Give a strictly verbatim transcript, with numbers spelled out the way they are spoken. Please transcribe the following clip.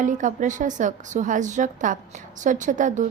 पालिका प्रशासक सुहास जगताप, स्वच्छता दूत.